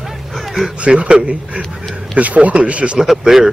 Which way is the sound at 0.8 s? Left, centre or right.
Right.